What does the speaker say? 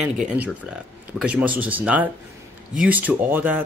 get injured for that because your muscles is not used to all that.